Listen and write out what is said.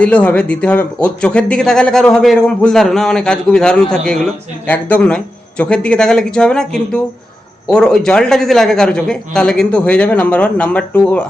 দিলেও হবে, দিতে হবে। ওর চোখের দিকে তাকালে কারো হবে এরকম ভুল ধারণা, অনেক আজগুবি ধারণা থাকে, এগুলো একদম নয়। চোখের দিকে তাকালে কিছু হবে না, কিন্তু ওর ওই জলটা যদি লাগে কারো চোখে তাহলে কিন্তু হয়ে যাবে, নাম্বার 1। নাম্বার 2।